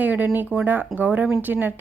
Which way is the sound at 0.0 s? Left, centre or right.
Right.